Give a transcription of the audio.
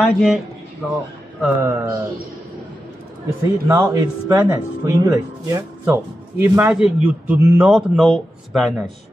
Imagine, you see, now it's Spanish to English. Yeah. So imagine you do not know Spanish.